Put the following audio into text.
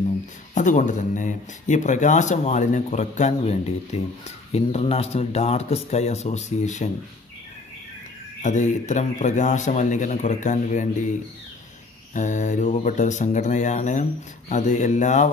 അതുകൊണ്ട് തന്നെ ഈ പ്രകാശ മാലിന്യം കുറയ്ക്കാൻ വേണ്ടിയിട്ട് international dark sky association, അത് ഇത്തരം പ്രകാശ മലിനീകരണം കുറയ്ക്കാൻ വേണ്ടി രൂപപ്പെട്ട ഒരു സംഘടനയാണ്. അത് എല്ലാ